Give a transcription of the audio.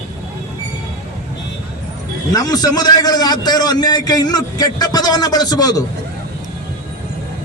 ನಮ್ಮ ಸಮುದಾಯಗಳಿಗೆ ಆಗ್ತಾ ಇರೋ ಅನ್ಯಾಯಕ್ಕೆ ಇನ್ನೂ ಕೆಟ್ಟ ಪದವನ್ನು ಬಳಸಬಹುದು.